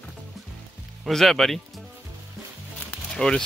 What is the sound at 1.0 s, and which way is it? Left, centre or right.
Speech, centre.